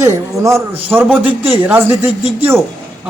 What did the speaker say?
ওনার সর্বদিক দিয়ে, রাজনীতিক দিক দিয়েও।